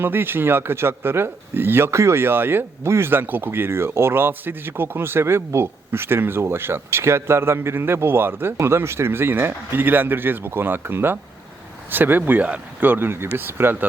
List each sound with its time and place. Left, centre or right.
0.0 s speech: right